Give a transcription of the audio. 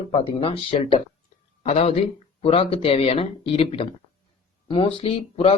பார்த்தீங்கன்னா ஷெல்டர், அதாவது புறாக்கு தேவையான இருப்பிடம். மோஸ்ட்லி புறா.